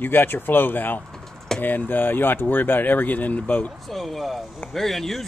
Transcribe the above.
You got your flow now, and you don't have to worry about it ever getting in the boat. Also, very unusual.